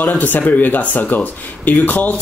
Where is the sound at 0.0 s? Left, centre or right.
Left.